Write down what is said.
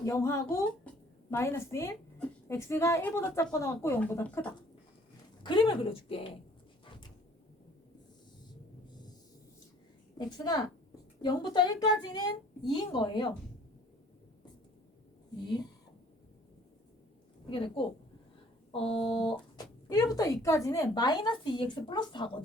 0하고 마이너스 1, x가 1보다 작거나 같고 0보다 크다. 그림을 그려줄게. X가 0부터 1까지는 2인 거예요. 2. 이게 됐고, 1부터 2까지는 마이너스 2x 플러스 4거든.